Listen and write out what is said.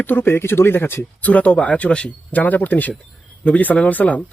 রূপে কিছু দলিল দেখাচ্ছি। সূরা তওবা আয়াত 84, জানাজা পড়তে নিষেধ। নবীজি সাল্লাল্লাহু আলাইহি সাল্লাম।